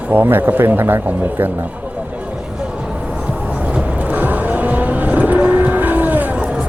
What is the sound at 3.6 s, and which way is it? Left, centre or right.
Vehicle, right.